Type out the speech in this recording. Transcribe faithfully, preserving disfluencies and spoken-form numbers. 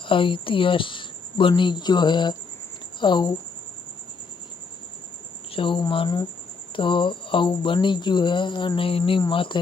આ ઇતિહાસ બની ગયો છે આવું જવું માનું તો આવું બની ગયું છે અને એની માથે.